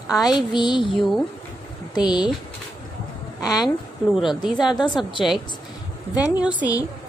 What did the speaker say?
I, we, you, they and plural. These are the subjects. When you see